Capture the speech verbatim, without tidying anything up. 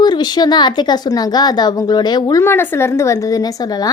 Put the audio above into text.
ஒரு விஷயம் தான் ஆர்த்திகா சொன்னாங்க. அது அவங்களுடைய உள்மனசுல இருந்து வந்ததுன்னே சொல்லலாம்.